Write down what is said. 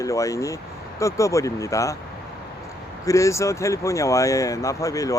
와인이 꺾어버립니다. 그래서 캘리포니아 와인, 나파밸리.